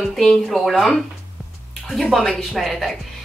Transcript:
Tény rólam, hogy jobban megismerjetek.